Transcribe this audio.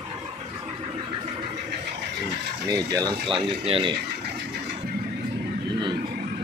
Ini jalan selanjutnya nih.